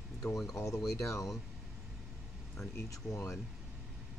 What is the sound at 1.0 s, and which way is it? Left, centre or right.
Speech, left.